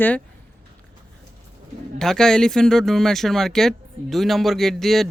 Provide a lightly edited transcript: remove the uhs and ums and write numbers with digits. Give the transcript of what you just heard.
Dhaka Elephant Road Noor Mansion Market 2 নম্বর gate দিয়ে।